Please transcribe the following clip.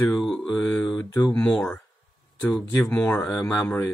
To do more, to give more memory.